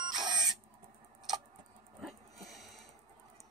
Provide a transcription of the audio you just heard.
(no speech)